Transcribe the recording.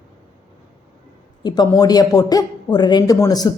இப்போ மூடியை போட்டு ஒரு 2-3 சுத்து.